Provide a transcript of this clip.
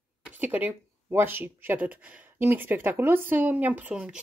Stickere, washi și atât. Nimic spectaculos, mi-am pus un